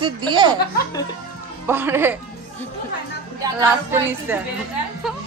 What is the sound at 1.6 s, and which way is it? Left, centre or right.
Speech, centre.